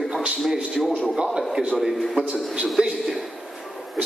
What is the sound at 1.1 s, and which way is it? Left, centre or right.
Speech, centre.